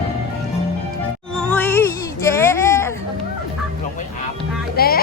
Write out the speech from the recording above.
อุ้ยเจ๊ ลงไปอาบ แล้ว